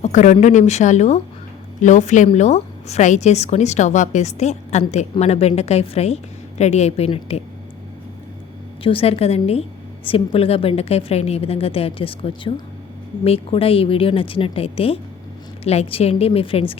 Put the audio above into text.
ఒక 2 నిమిషాలు లో ఫ్లేమ్లో ఫ్రై చేసుకొని స్టవ్ ఆపేస్తే అంతే, మన బెండకాయ ఫ్రై రెడీ అయిపోయినట్టే. చూసారు కదండి, సింపుల్గా బెండకాయ ఫ్రైని ఏ విధంగా తయారు చేసుకోవచ్చు. మీకు కూడా ఈ వీడియో నచ్చినట్టయితే లైక్ చేయండి, మీ ఫ్రెండ్స్కి.